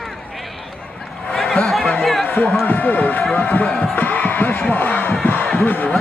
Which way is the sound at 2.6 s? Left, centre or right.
Left.